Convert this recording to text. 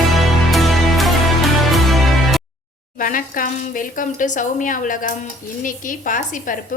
வணக்கம், welcome to Soumya உலகம். இன்னைக்கு பாசிப்பருப்பு.